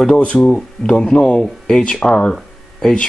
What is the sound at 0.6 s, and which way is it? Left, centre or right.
Speech, centre.